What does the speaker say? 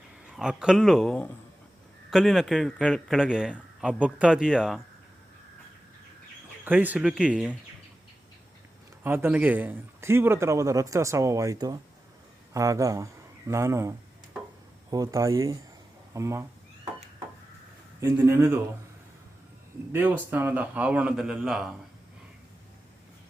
ಆ ಕಲ್ಲಿನ ಕೆಳಗೆ ಆ ಭಕ್ತಾದಿಯ ಕೈ ಸಿಲುಕಿ ಆತನಿಗೆ ತೀವ್ರತರವಾದ ರಕ್ತಸ್ರಾವವಾಯಿತು. ಆಗ ನಾನು ಓ ತಾಯಿ ಅಮ್ಮ ಎಂದು ನೆನೆದು ದೇವಸ್ಥಾನದ ಆವರಣದಲ್ಲೆಲ್ಲ.